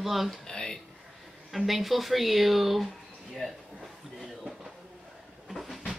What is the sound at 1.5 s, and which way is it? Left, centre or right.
Speech, centre.